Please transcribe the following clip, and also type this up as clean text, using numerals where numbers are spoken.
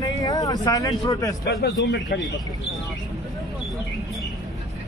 नहीं है, silent protest. बस बस 2 मिनट खाली बस।